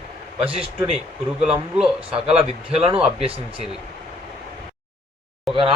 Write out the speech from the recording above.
వశిష్ఠుని గురుకులంలో సకల విద్యలను అభ్యసించిరి. ఒకనాడు.